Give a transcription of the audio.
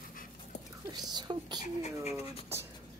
You're so cute.